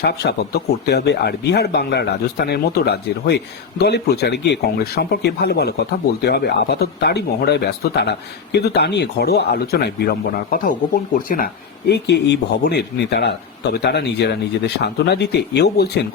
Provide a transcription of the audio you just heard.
সাপসাপত্য করতে হবে। আর বিহার, বাংলা, রাজস্থানের মতো রাজ্যের হয়ে দলে প্রচারে গিয়ে কংগ্রেস সম্পর্কে ভালো ভালো কথা বলতে হবে। আপাতত তারই মহড়ায় ব্যস্ত তারা। কিন্তু তা নিয়ে ঘরোয়া আলোচনায় বিড়ম্বনার কথাও গোপন করছে না এই ভবনের নেতারা। তবে তারা নিজেরা নিজেদের সান্ত্বনা দিতে এও বলছেন।